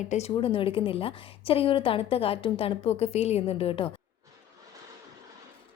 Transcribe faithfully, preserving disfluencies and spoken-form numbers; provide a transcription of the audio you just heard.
ചൂടൊന്നും എടുക്കുന്നില്ല. ചെറിയൊരു തണുത്ത കാറ്റും തണുപ്പും ഒക്കെ ഫീൽ ചെയ്യുന്നുണ്ട് കേട്ടോ.